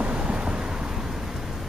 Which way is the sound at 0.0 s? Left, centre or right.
Right.